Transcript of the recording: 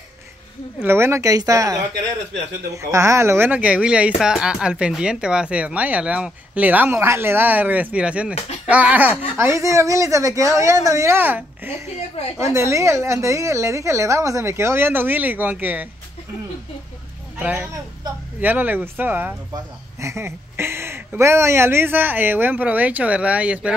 Lo bueno que ahí está. Va a querer respiración de boca a boca. Ajá, lo bueno que Willy ahí está al pendiente, va a ser Maya, le da respiraciones. Ah, ahí sí Willy se me quedó viendo, mira. Donde le dije, le damos, se me quedó viendo Willy con que. Ahí ya no me gustó. Ya no le gustó, ¿ah? No pasa. Bueno, doña Luisa, buen provecho, ¿verdad? Y espero.